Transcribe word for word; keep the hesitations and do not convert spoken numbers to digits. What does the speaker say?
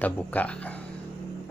Kita buka.